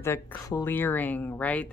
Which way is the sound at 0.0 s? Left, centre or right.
Centre.